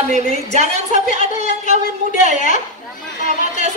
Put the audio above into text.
Ini jangan sampai ada yang kawin muda ya. Sama.